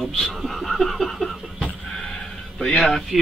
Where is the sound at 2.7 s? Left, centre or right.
Centre.